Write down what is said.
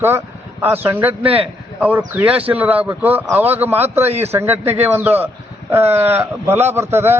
ಆ ಸಂಘಟನೆ ಅವರು ಕ್ರಿಯಾಶೀಲರಾಗಬೇಕು. ಆವಾಗ ಮಾತ್ರ ಈ ಸಂಘಟನೆಗೆ ಒಂದು ಬಲ ಬರ್ತದೆ.